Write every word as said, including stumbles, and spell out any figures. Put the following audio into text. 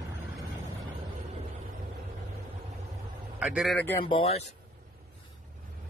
I did it again, boys.